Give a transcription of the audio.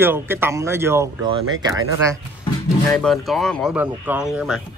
Vô cái tâm nó vô rồi mấy cại nó ra. Hai bên có mỗi bên một con nha các bạn.